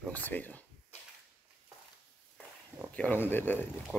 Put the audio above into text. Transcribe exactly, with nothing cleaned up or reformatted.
Ou seja, aqui era um dele.